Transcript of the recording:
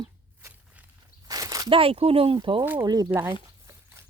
ได้คู่หนึ่งโถรีบหลาย